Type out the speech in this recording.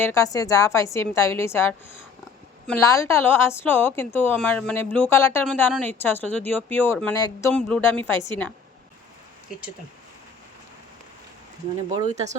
এর কাছে যা পাইছি আমি তাই লইছি। আর লালটালো আসলো, কিন্তু আমার মানে ব্লু কালারটার মধ্যে আনানোর ইচ্ছা আসলো, যদিও পিওর মানে একদম ব্লুটা আমি পাইছি না। কিচ্ছু তো। মানে বড় হইতাছো।